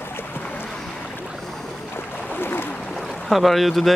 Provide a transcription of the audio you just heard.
How are you today?